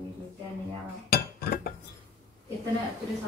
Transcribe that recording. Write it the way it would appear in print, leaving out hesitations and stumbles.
ඉතින් යනවා. එතන ඇතුලේ.